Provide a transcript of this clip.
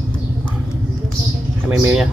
20 ml nha.